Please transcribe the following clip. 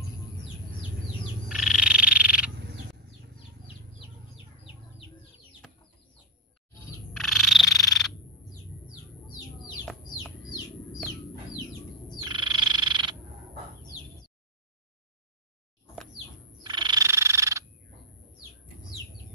(no speech)